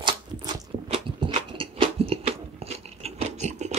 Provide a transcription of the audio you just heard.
(no speech)